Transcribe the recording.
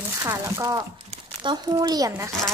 ค่ะ แล้วก็เต้าหู้เหลี่ยมนะคะ